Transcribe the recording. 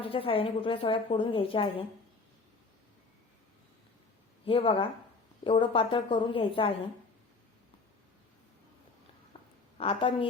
चमच्याच्या साहाय्याने गुठळ्या सगळ्या फोडून घ्यायच्या आहे. हे बघा, एवढं पातळ करून घ्यायचं आहे. आता मी